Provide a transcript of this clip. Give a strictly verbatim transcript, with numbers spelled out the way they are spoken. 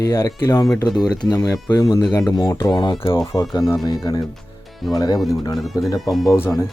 ഈ അര കിലോമീറ്റർ ദൂരത്ത് നമ്മൾ എപ്പോഴും വന്ന് കണ്ട് മോട്ടോർ ഓണാക്കുക ഓഫാക്കുക എന്ന് പറഞ്ഞു കഴിഞ്ഞാൽ വളരെ ബുദ്ധിമുട്ടാണ്. ഇതിപ്പോൾ ഇതിന്റെ പമ്പ് ഹൗസാണ്.